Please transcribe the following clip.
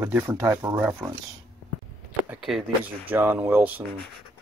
A different type of reference. Okay, these are John Wilson.